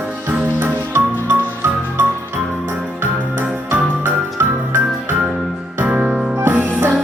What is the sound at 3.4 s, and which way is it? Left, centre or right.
Music, right.